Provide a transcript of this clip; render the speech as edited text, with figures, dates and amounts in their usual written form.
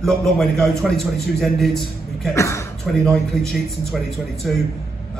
Long, long way to go. 2022's ended. We kept 29 clean sheets in 2022.